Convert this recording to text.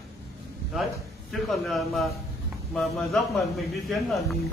Đấy, chứ còn mà dốc mà mình đi tiến là.